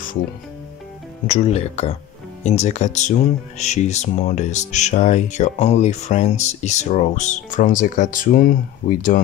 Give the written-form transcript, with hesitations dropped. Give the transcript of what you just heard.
Juleka. In the cartoon, she is modest, shy, her only friend is Rose. From the cartoon, we don't